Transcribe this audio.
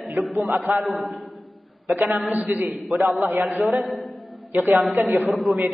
ልቡም አካሉም በቀን 5 ጊዜ ወደ አላህ ያልዞረ የቅያም ቀን የፍርዱ ሜዳ።